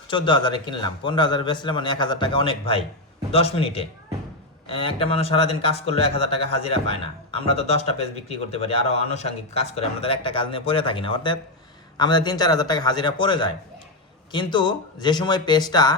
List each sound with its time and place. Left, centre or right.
0.1 s a man's voice: centre